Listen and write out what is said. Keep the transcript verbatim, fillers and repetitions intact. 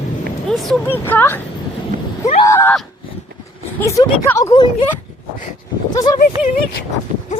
I subika. I subika ogólnie. To zrobię filmik.